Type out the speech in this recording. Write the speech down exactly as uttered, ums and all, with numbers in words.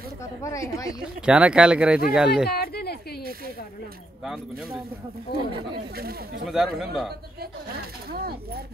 क्या ना काल कराई थी काल ले। दांत को नहीं इसमें जार को नहीं।